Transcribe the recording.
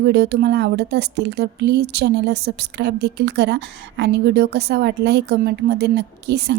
Video तुम्हाला आवडत असतील तर प्लीज चॅनलला सबस्क्राईब देखील करा आणि व्हिडिओ कसा वाटला हे कमेंटमध्ये नक्की सांगा.